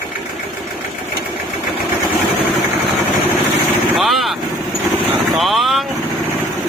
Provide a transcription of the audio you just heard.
พอ สอง